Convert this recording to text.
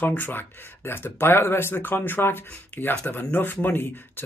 Contract. They have to buy out the rest of the contract. You have to have enough money to